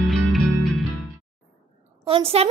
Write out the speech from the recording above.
On 7.